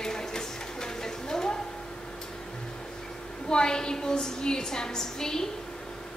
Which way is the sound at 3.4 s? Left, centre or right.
Centre.